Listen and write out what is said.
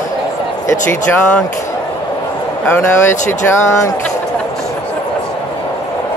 Itchy junk. Oh no, itchy junk.